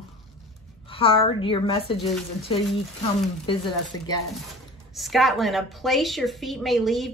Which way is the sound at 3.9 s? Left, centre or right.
Left.